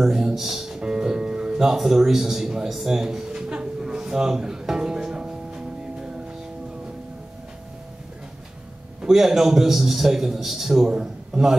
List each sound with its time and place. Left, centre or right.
0.0 s speech: centre
2.8 s a sound: centre
9.0 s a man's voice: centre
10.9 s a man's voice: centre